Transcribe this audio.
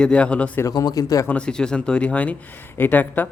দেওয়া হলো, সেরকমও কিন্তু এখনও সিচুয়েশান তৈরি হয়নি। এটা একটা।